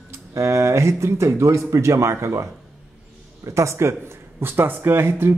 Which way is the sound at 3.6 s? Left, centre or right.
Right.